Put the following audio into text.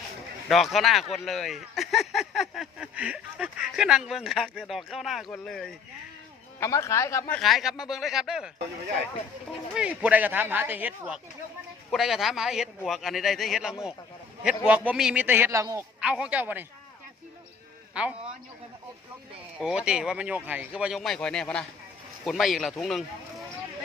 ดอกเข้าหน้าคนเลย คือนั่งเบิ่งคักแต่ดอกเข้าหน้าคนเลย เอามาขายครับ มาขายครับ มาเบิ่งเลยครับเด้อ โอ้ย ผู้ใดก็ถามหาแต่เห็ดปวก ผู้ใดก็ถามหาเห็ดปวก อันนี้ได้แต่เห็ดละโงก เห็ดปวกบ่มี มีแต่เห็ดละโงก เอาของเจ้าบ่นี่ เอา โอ้ ติว่ามันยกให้ คือว่ายกไม้ข่อยแน่พะนะ คุณมาอีกแล้วถุงหนึ่ง